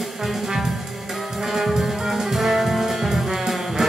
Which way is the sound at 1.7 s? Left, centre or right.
Centre.